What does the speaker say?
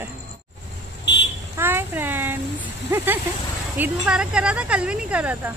Hi friends, Eid मुबारक कर रहा था, कल भी नहीं कर रहा था।